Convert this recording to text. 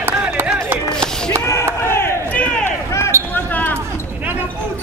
Dale, dale. ¡Bien! ¡Bien!